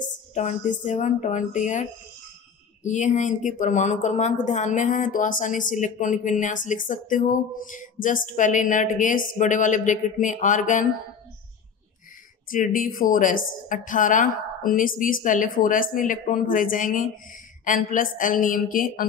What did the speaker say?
27, 28, ये हैं इनके परमाणु क्रमांक, ध्यान में है तो आसानी से इलेक्ट्रॉनिक विन्यास लिख सकते हो। जस्ट पहले इनर्ट गैस, बड़े वाले ब्रैकेट में argon, 3d 4s, 18, 19, 20, पहले 4s में इलेक्ट्रॉन भरे जाएंगे N+L नियम के।